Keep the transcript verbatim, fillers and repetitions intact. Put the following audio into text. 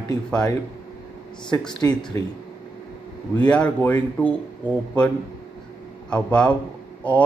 Ninety-five sixty-three. We are going to open above or